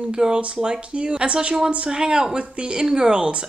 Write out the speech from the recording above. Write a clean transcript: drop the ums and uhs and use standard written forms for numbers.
Girls like you. And so she wants to hang out with the in girls.